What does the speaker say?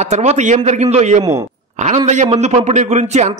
ఆ తర్వాత ఏం జరిగిందో ఏమో, ఆనందయ్య మందు పంపిణీ గురించి అంత